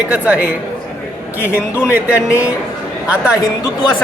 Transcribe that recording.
एकच आहे की हिंदू नेत्यांनी आता हिंदुत्वासाठी.